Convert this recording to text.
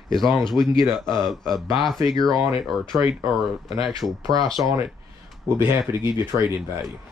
As long as we can get a buy figure on it or a trade or an actual price on it, we'll be happy to give you a trade-in value.